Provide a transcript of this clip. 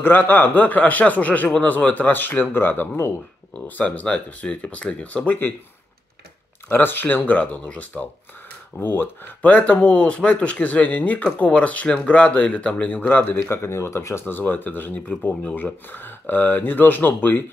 Да, а сейчас уже же его называют Расчленградом. Ну, сами знаете, все эти последних событий. Расчленград он уже стал. Вот. Поэтому, с моей точки зрения, никакого Расчленграда или там Ленинграда, или как они его там сейчас называют, я даже не припомню уже, не должно быть.